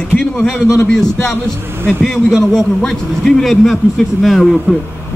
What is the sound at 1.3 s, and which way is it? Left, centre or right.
Speech, right.